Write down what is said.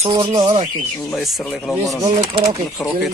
صورنا راه كاين. الله يسر لك الأمور. بالنسبة للكروكيت. الكروكيت.